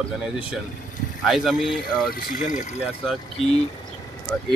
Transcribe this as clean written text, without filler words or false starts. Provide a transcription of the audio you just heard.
Organisation आयज आमी decision घेतलेलें आसा की.